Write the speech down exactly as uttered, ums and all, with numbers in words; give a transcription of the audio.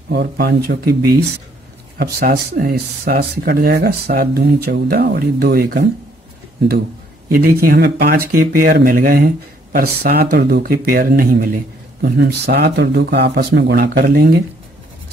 और पाँच चौके बीस। अब सात सात से कट जाएगा, सात दूनी चौदह और ये दो एकम दो। ये देखिए हमें पाँच के पेयर मिल गए हैं पर सात और दो के पेयर नहीं मिले, तो हम सात और दो का आपस में गुणा कर लेंगे।